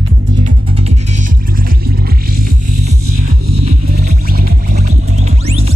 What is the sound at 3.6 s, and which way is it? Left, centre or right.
Music, right.